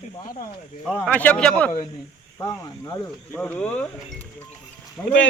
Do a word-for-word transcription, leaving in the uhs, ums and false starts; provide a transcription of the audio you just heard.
ఆ, చెప్పు చెప్పు. ఇప్పుడు.